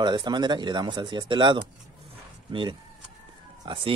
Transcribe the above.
Ahora de esta manera y le damos hacia este lado. Miren, así.